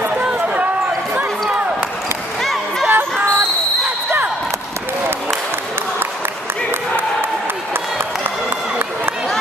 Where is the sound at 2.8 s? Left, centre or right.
Right.